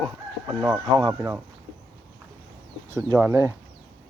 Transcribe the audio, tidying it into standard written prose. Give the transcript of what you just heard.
บ้านนอกเฮาครับพี่น้อง สุดยอดเลย